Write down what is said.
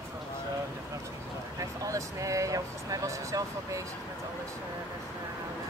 Hij heeft alles, nee, joh, volgens mij was hij zelf al bezig met alles weghalen.